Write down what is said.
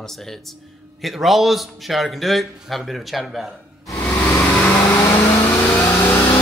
Minus the heads. Hit the rollers, show what it can do, have a bit of a chat about it.